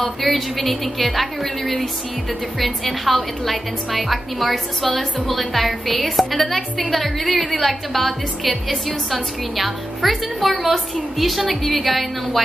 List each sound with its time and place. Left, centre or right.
0.2 s a woman's voice: centre